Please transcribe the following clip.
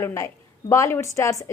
ఉన్నాయి. Bollywood stars.